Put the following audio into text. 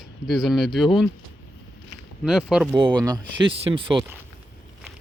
Дизельний двигун. Не фарбована. 6700.